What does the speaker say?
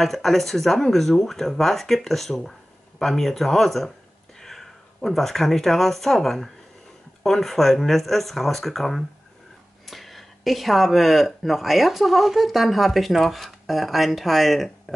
Alles zusammengesucht, was gibt es so bei mir zu Hause und was kann ich daraus zaubern. Und Folgendes ist rausgekommen. Ich habe noch Eier zu Hause, dann habe ich noch einen Teil